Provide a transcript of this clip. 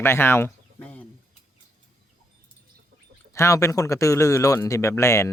ได้ฮาว แม่น ฮาวเป็นคนกระตือรือร้นที่แบบแล่น